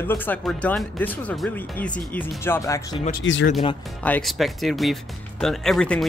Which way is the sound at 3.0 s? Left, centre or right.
Left.